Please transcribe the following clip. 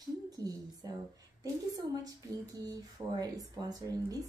Pinky. So, thank you so much, Pinky, for sponsoring this.